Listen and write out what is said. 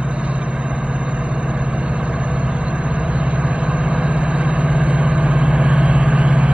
(no speech)